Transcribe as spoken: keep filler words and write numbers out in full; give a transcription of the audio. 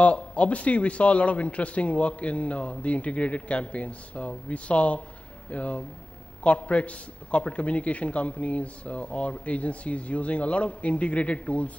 Uh, obviously, we saw a lot of interesting work in uh, the integrated campaigns. Uh, we saw uh, corporates, corporate communication companies uh, or agencies using a lot of integrated tools.